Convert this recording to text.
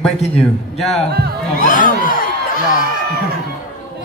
Making you. Yeah. Okay. Yeah.